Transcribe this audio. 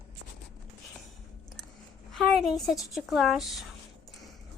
Her neyse çocuklar.